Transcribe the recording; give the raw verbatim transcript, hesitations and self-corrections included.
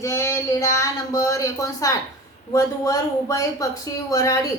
जय. लीळा number एकोणसाठ. वधूवर उभय पक्षी वऱ्हाडी.